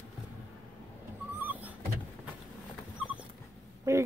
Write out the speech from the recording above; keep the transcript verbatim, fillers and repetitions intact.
Where you